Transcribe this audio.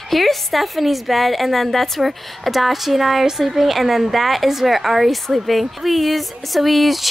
Here's Stephanie's bed, and then that's where Adachi and I are sleeping, and then that is where Ari's sleeping. We use